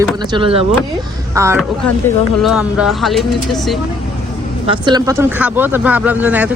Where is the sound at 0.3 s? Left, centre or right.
Centre.